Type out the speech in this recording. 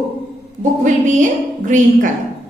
Book will be in green color.